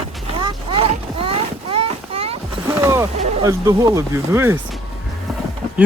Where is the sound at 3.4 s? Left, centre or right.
Centre.